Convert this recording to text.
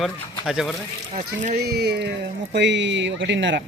చెప్పండి. ఆ చిన్నది 31.5.